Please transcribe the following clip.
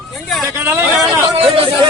இந்த கதெல்லாம் இங்க வேணாம்.